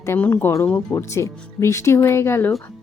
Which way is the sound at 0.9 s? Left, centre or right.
Left.